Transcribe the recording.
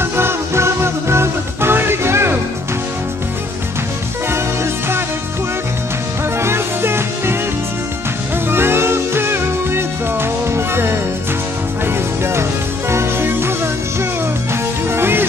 Party girl. Despite her quirk, I must admit, I loved her with all zest. I used love. She was unsure if we